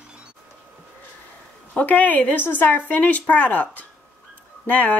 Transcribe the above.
Okay, this is our finished product. Now,